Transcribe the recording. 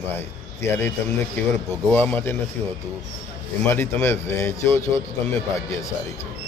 ભાઈ, ત્યારે તમને કેવળ ભોગવવા માટે નથી હોતું, એમાંથી તમે વહેંચો છો તો તમે ભાગ્યશાળી છો.